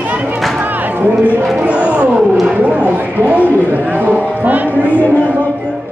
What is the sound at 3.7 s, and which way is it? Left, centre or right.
A man's voice, right.